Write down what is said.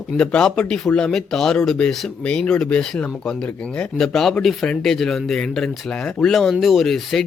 இந்த ப்ராப்பர்ட்டி ஃபுல்லாமே தார் road base, main road பேஸில் நமக்கு வந்திருக்குங்க. இந்த ப்ராப்பர்ட்டி ஃப்ரண்டேஜில் வந்து என்ட்ரன்ஸில் உள்ள வந்து ஒரு செட்.